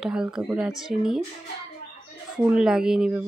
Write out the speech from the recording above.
হালকা করে আঁচড়ে নিয়ে ফুল লাগিয়ে নেবে।